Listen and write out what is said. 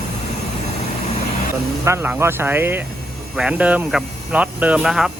ส่วนด้านหลังก็ใช้แหวนเดิมกับน็อตเดิมนะครับ